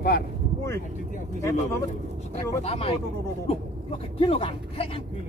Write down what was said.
Bar. Wih, ketok banget. Strike pertama iki. Loh, wah gede lho, Kang. Tarik, Kang.